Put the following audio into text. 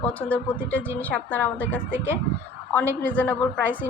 পছন্দের প্রতিটা জিনিস আপনারা আমাদের কাছ থেকে অনেক রিজনেবল প্রাইসে।